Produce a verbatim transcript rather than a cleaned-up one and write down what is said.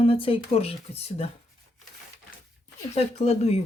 На цей коржик от сюди. І так кладу його.